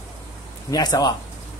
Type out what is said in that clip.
你爱手啊？